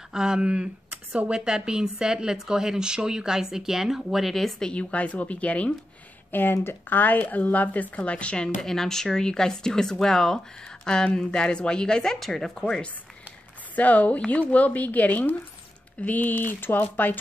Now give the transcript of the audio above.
So with that being said, let's go ahead and show you guys again what it is that you guys will be getting. And I love this collection, and I'm sure you guys do as well. That is why you guys entered, of course. So you will be getting the 12 by